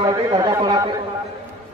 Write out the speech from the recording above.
Rajapara.